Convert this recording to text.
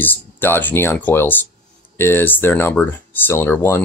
Dodge neon coils is they're numbered cylinder 1,